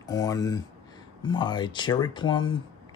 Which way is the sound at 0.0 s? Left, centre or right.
Centre.